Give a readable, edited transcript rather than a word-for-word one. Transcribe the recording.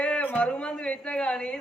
మరుగు మందు పెట్టినా గాని.